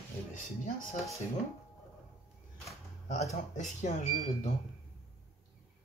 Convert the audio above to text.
Eh ben c'est bien ça, c'est bon. Ah, attends, est-ce qu'il y a un jeu là-dedans?